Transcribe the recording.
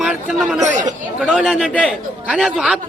చిన్న మనవి. ఇక్కడ వాళ్ళు ఏంటంటే కనీసం.